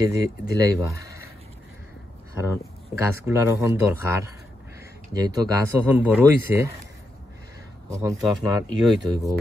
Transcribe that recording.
দিলাইবা, কারণ গাছগুলার এখন দরকার, যেহেতু গাছ এখন বড় হইছে, এখন তো আপনার ইয়ে হইতে হইব।